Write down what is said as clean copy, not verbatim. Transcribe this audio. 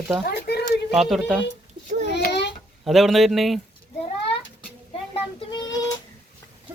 പാത്തു കൊടുത്താ. അതെവിടെ വരുന്നേ? രണ്ടാമത്തെ മീന്.